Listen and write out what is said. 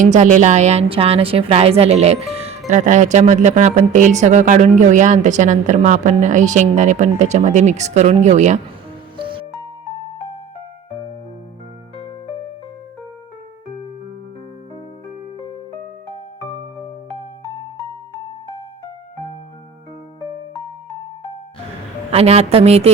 झालेला आहे आणि छान असे फ्राय झालेले आहेत. तर आता ह्याच्यामधलं पण आपण तेल सगळं काढून घेऊया आणि त्याच्यानंतर मग आपण हे शेंगदाणे पण त्याच्यामध्ये मिक्स करून घेऊया. आणि आता मी इथे